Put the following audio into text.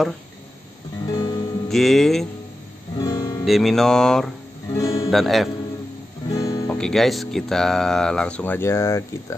G, D minor, dan F. Oke guys, kita langsung aja kita.